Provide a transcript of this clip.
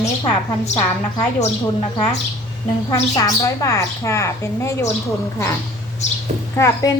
นี้ค่ะ1,300นะคะ โยนทุนนะคะ1,300 บาทค่ะ เป็นแม่โยนทุนค่ะ ค่ะเป็น